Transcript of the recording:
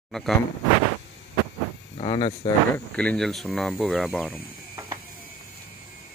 வணக்கம். ஞானசேகர் கிளிஞ்சல் சுண்ணாம்பு வியாபாரம்.